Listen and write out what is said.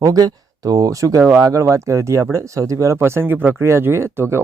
Okay, તો શું કહેવાય, આગળ વાત કરી હતી આપણે. સૌથી પહેલાં પસંદગી પ્રક્રિયા જોઈએ તો કે.